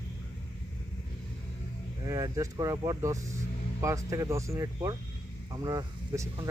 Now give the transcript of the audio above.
Adjust করার পর 5 থেকে 10 মিনিট পর আমরা বেশিক্ষণ।